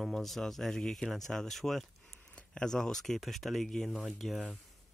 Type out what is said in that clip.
Az az SG900-as volt. Ez ahhoz képest eléggé nagy.